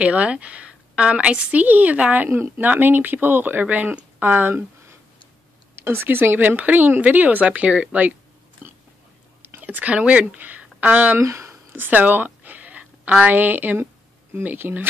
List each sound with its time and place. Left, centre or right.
0.0 s speech: right
2.2 s speech: right
9.4 s speech: right
11.1 s speech: right
11.7 s a sound: right
14.3 s speech: right